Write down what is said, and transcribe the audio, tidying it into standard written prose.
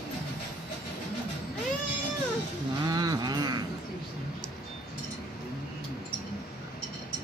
(no speech)